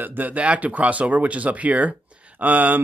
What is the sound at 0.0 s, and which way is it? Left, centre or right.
Speech, right.